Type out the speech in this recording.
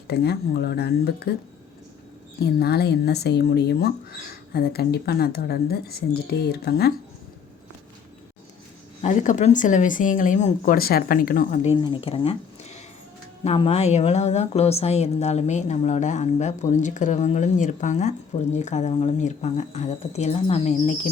உங்களோட அன்புக்கு என்னால் என்ன செய்ய முடியுமோ அதை கண்டிப்பாக நான் தொடர்ந்து செஞ்சுட்டே இருப்பேங்க. அதுக்கப்புறம் சில விஷயங்களையும் உங்கள் கூட ஷேர் பண்ணிக்கணும் அப்படின்னு நினைக்கிறேங்க. நாம் எவ்வளோ தான் க்ளோஸாக இருந்தாலுமே நம்மளோட அன்பை புரிஞ்சுக்கிறவங்களும் இருப்பாங்க, புரிஞ்சிக்காதவங்களும் இருப்பாங்க. அதை பற்றியெல்லாம் நாம் என்றைக்குமே.